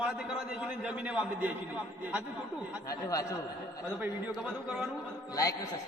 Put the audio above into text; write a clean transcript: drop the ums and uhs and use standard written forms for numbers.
કરવા દેશી ને જમીને વાપી દેશી નહીં. સાચું ખોટું? સાચું સાચું. તો પછી વિડીયો ગમે તો કરવાનું? લાઈક.